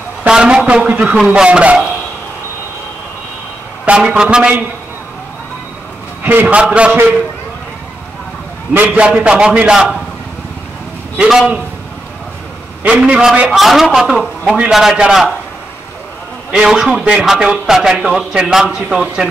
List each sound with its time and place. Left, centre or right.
0.3 s a man's voice: centre
3.8 s a man's voice: centre
6.4 s a man's voice: centre
8.7 s a man's voice: right
11.2 s a man's voice: centre
12.8 s a man's voice: centre
16.5 s a man's voice: centre